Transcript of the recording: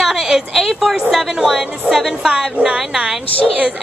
Is A4717599. She is